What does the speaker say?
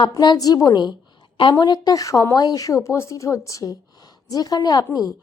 আপনার জীবনে এমন একটা সময় এসে উপস্থিত হচ্ছে যেখানে আপনি